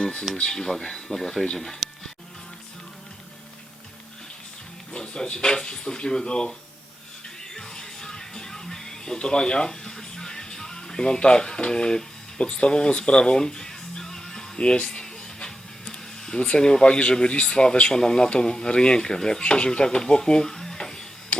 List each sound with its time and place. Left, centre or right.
0.0 s speech: left
4.9 s speech: left
7.5 s music: centre
9.1 s speech: left
13.3 s music: centre
16.8 s speech: left